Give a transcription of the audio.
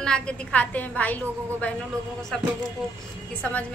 बना के दिखाते हैं भाई लोगों को, बहनों लोगों को, सब लोगों को कि समझ में।